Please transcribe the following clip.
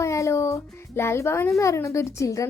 പോയാലോ? ലാൽ ഭവൻ എന്ന് പറയുന്നത് ഒരു ചിൽഡ്രൻസ്